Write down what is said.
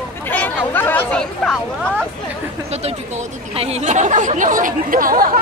聽到㗎，佢有點頭啦。佢對住個個都點。係咯，勾零頭。